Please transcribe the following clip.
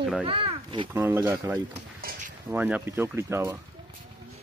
کھڑا ہئی، او کھاݨ لڳا کھڑا ہئی اتھاں۔ ونڄ اپݨی چوکڑی چا آ۔